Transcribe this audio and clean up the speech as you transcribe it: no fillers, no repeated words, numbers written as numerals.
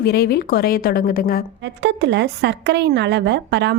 விரைவில் குறைய தொடங்குதுங்க. ரத்தத்தில் சர்க்கரையின் அளவை